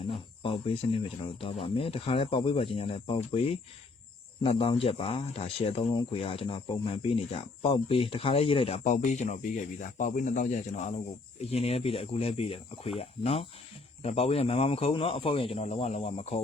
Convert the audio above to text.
နော်ပေါက်ပေးစနစ်ပဲကျွန်တော်တို့သွားပါမယ်တခါလဲပေါက်ပေးပါကျင်ညာလဲပေါက်ပေး2000ကျပ်ပါ။ဒါ share 3လုံးခွေကကျွန်တော်ပုံမှန်ပေးနေကြပေါက်ပေးတခါလဲရေးလိုက်တာပေါက်ပေးကျွန်တော်ပေးခဲ့ပြီးသား။ပေါက်ပေး2000ကျပ်ကျွန်တော်အားလုံးကိုအရင်လည်းပေးတယ်အခုလည်းပေးတယ်အခွေရနော်။ဒါပေါက်ပေးနဲ့မမမခုံနော်အဖောက်ရင်ကျွန်တော်လုံးဝလုံးဝမခုံ။